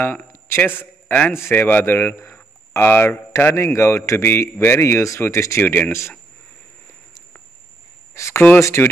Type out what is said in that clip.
Chess and Sevadal are turning out to be very useful to students. School students.